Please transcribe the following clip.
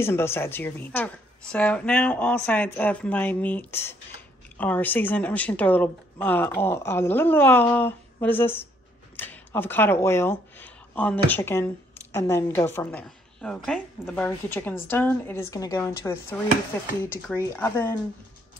Season both sides of your meat. Okay, so now all sides of my meat are seasoned. I'm just gonna throw a little, what is this? Avocado oil on the chicken and then go from there. Okay, the barbecue chicken's done. It is gonna go into a 350-degree oven.